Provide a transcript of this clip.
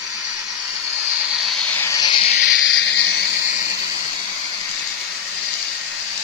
(no speech)